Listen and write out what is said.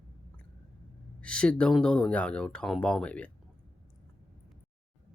8333ညကိုကျွန်တော်ထောင်ပေါင်းမယ်ဗျ။